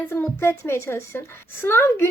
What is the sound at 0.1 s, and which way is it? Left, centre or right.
A woman's voice, left.